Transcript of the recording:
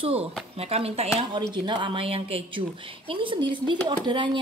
Mereka minta yang original sama yang keju. Ini sendiri-sendiri orderannya.